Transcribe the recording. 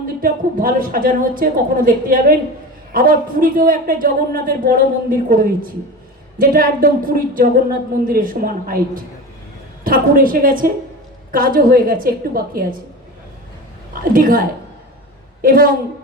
মন্দিরটা খুব ভালো সাজানো হচ্ছে, কখনো দেখতে যাবেন। আবার পুরীতেও একটা জগন্নাথের বড় মন্দির করে দিচ্ছি, যেটা একদম পুরীর জগন্নাথ মন্দিরের সমান হাইট। ঠাকুর এসে গেছে, কাজও হয়ে গেছে, একটু বাকি আছে দীঘায়। এবং